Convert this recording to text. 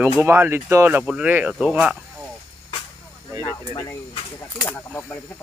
Yung gumahan dito, napudre, o tunga. Oo. Balay, kita nakabalik.